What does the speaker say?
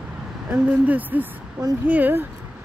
And then there's this one here.